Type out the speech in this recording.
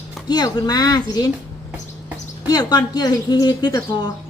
เกี่ยวขึ้นมาสิดิน เกี่ยวก่อนเกี่ยวเห็ดคือตะคอ